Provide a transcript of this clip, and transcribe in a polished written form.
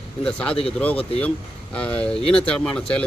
இந்த சாதிக துரோகத்தையும் ஈனத்தனமான செயலை.